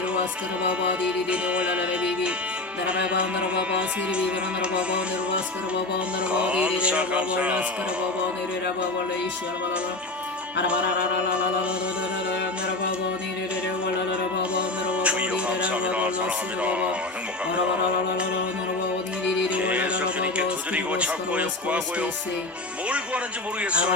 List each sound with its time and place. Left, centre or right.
1.3 s music: right
6.3 s music: right
14.5 s music: right
19.5 s music: right